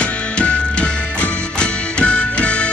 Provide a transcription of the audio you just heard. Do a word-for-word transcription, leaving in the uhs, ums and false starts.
(no speech)